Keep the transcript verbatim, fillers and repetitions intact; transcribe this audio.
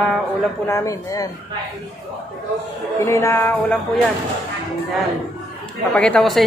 Ulam po namin. Ayan. Pinoy na ulam po yan. Ayan. Papakita ko sa